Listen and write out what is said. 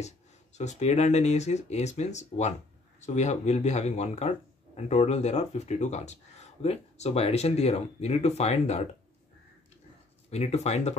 So spade and an ace is ace means 1. So we will be having one card, and total there are 52 cards. Okay, so by addition theorem we need to find the